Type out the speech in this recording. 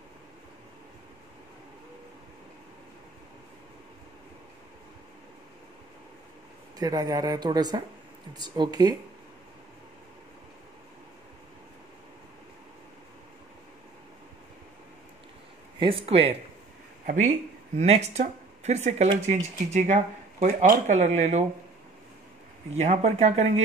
टेढ़ा जा रहा है थोड़ा सा, it's okay. ये स्क्वायर। अभी नेक्स्ट फिर से कलर चेंज कीजिएगा, कोई और कलर ले लो। यहाँ पर क्या करेंगे?